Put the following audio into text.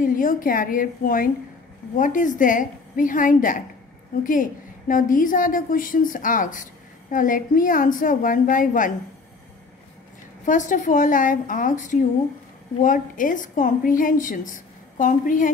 Your career point, what is there behind that? Okay, now these are the questions asked. Now let me answer one by one. First of all, I have asked you what is comprehensions.